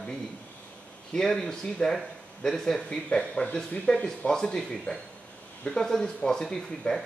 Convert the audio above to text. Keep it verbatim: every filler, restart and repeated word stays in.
B. Here you see that there is a feedback, but this feedback is positive feedback. Because of this positive feedback,